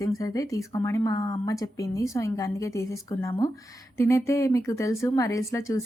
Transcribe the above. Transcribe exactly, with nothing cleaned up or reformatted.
అయితే తీసుకోమని మా అమ్మ చెప్పింది. సో ఇంకా అందుకే తీసేసుకున్నాము. తినైతే మీకు తెలుసు, మా రీల్స్లో చూసి.